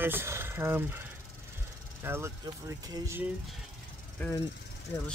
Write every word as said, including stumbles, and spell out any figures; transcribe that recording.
Guys, um, I look good for the occasion, and yeah, let's.